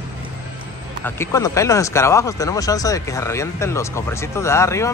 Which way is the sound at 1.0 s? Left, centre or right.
Centre.